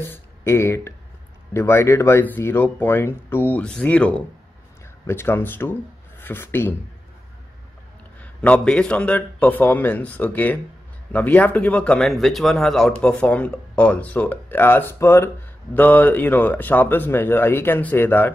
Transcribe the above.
8 divided by 0.20, which comes to 15. Now based on that performance, okay, now we have to give a comment which one has outperformed all. So as per the Sharpe's measure, we can say that.